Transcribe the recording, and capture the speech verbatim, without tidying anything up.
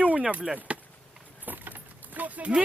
Нюня, блядь.